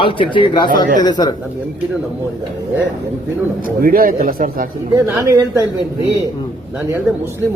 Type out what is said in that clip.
ಚರ್ಚೆಗೆ ಗ್ರಾಸ ಆಗ್ತಿದೆ ಸರ್. ನಮ್ಮ ಎಂಪಿನೂ ನಮ್ಮವರಿದ್ದಾರೆ, ಎಂಪಿನೂ ನಮ್ಮವರು. ವಿಡಿಯೋ ಐತಲ್ಲ ಸರ್, ಸಾಕ್ಷಿ. ಇದೇ ನಾನೇ ಹೇಳ್ತಾ ಇಲ್ವೇನ್ರಿ? ನಾನು ಹೇಳ್ದೆ ಮುಸ್ಲಿಂ.